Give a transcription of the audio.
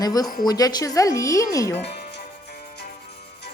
Не виходячи за лінію.